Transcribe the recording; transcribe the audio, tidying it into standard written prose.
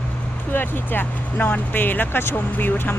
เพื่อที่จะนอนเปลแล้วก็ชมวิวธรรม